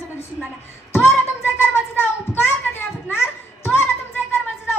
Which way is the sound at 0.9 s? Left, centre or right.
Left.